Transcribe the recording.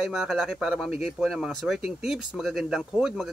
Mga kalaki para mamigay po ng mga swerting tips, magagandang code,